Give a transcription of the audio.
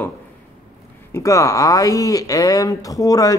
그러니까 I am tall 할.